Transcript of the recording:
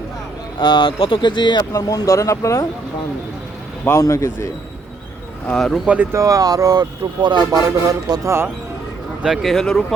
কত কেজি আপনার মন ধরেন আপনারা? 52 কেজি। রূপালি তো আরও একটু পর আর বারো হওয়ার কথা। যাকে হলো।